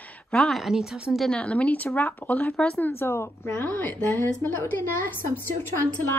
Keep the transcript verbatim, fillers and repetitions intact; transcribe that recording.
Right, I need to have some dinner and then we need to wrap all her presents up. Right, there's my little dinner. So I'm still trying to like